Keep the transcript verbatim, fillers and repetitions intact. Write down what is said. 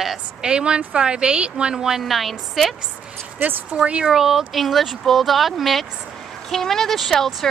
A one five eight one one nine six. This four-year-old English Bulldog mix came into the shelter.